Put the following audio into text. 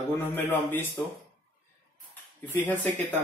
Algunos me lo han visto. Y fíjense que